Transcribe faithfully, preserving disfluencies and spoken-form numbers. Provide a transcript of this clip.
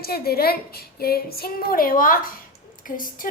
생물체들은 생모래와 그 스트.